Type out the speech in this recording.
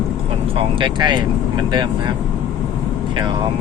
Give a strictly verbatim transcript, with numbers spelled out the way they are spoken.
ขนของใกล้ๆเหมือนเดิมนะครับ แถว